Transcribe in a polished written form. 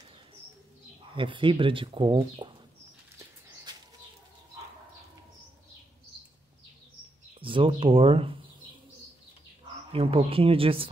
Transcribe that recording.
É fibra de coco, isopor e um pouquinho de